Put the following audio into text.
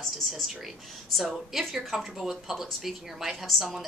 Is history. So if you're comfortable with public speaking or might have someone